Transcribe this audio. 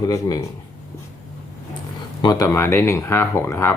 ที่เลข1งวดต่อมาได้156นะครับ